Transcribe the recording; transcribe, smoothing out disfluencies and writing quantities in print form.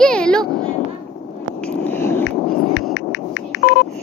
לא.